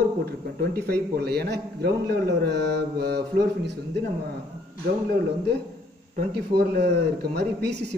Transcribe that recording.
போட்டிருப்பேன், 25 போடல. ஏன்னா கிரவுண்ட் லெவலில் வர ஃப்ளோர் ஃபினிஷ் வந்து நம்ம கிரவுண்ட் லெவலில் வந்து 24ல் இருக்க மாதிரி பிசிசி.